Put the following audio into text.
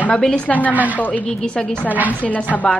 Mabilis lang naman to, igigisa-gisa lang sila sa butter.